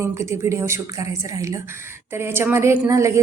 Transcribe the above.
नेमकं ते video shoot करायचं राहिलं. तर याच्यामध्ये ना लगेच.